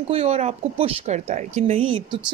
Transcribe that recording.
कोई और आपको पुश करता है कि नहीं, तुझसे।